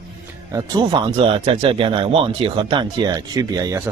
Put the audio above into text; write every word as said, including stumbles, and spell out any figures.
呃，租房子在这边呢，旺季和淡季区别也是。